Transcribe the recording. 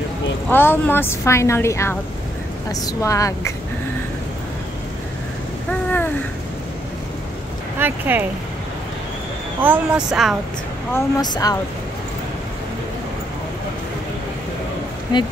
Almost finally out. A swag. Okay. Almost out. Almost out. Need.